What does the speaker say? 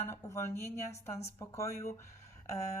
Uwolnienia, stan spokoju.